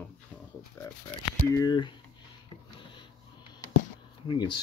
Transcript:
I'll hold that back here. We can